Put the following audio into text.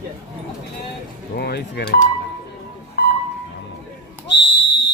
உன் வயசுக்காரங்க. ஆமாம்.